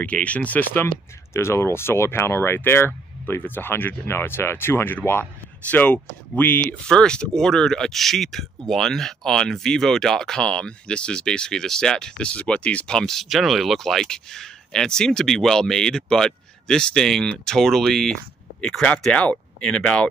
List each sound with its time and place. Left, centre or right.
0.0 s speech: left
1.3 s speech: left
6.9 s speech: centre
12.8 s speech: centre